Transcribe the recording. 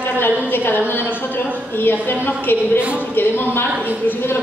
La luz de cada uno de nosotros y hacernos que vibremos y que demos más, inclusive de lo